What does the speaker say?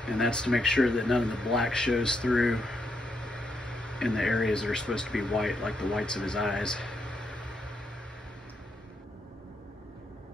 And that's to make sure that none of the black shows through in the areas that are supposed to be white, like the whites of his eyes.